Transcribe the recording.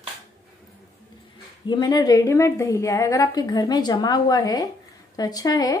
ये मैंने रेडीमेड दही लिया है। अगर आपके घर में जमा हुआ है तो अच्छा है।